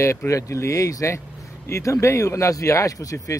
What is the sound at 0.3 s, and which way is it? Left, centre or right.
Speech, left.